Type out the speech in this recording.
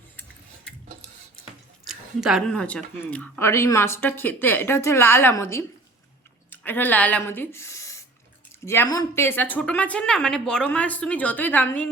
দারুণ হয়েছে। আর এই মাছটা খেতে, এটা হচ্ছে লাল আমোদি, এটা লাল আমোদি, যেমন টেস্ট। আর ছোটো মাছের না, মানে বড় মাছ তুমি যতই দাম দিয়ে।